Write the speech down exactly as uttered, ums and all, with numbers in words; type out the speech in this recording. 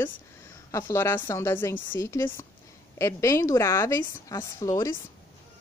A floração das encíclias é bem duráveis as flores.